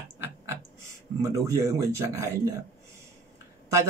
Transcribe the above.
មនុស្សយើងវិញចឹងឯងតែ។